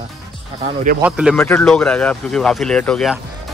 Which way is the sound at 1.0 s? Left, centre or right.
Centre.